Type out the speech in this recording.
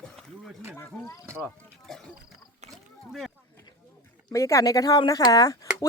บรรยากาศในกระท่อมนะคะ